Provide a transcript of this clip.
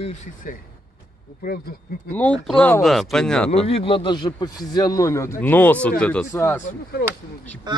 Ну, Ну да, понятно. Ну, видно даже по физиономии. Вот Нос вот этот. Лица, Ну, хороший мужик.